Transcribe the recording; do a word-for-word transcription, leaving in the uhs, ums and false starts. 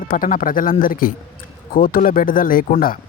పట్టణ ప్రజలందరికీ కోతుల బెడద లేకుండా.